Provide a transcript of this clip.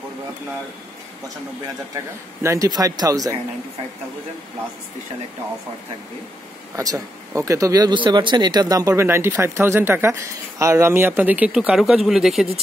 পড়বে আপনার 95,000 টাকা। 95,000। হ্যাঁ, 95,000 প্লাস স্পেশাল একটা অফার থাকবে। আচ্ছা, ওকে। তো ভিউয়ার্স বুঝতে পারছেন, এটার দাম পড়বে 95,000 টাকা। আর আমি আপনাদেরকে একটু কারুকাজগুলো দেখিয়ে দিচ্ছি।